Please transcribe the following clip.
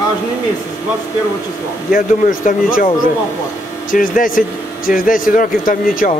Каждый месяц, 21 числа. Я думаю, що там нічого вже. 22 оплата. Через 10 років там нічого.